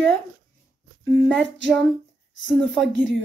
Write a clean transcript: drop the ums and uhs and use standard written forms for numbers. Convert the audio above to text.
Mertcan sınıfa giriyor.